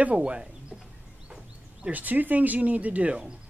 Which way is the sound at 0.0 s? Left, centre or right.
Right.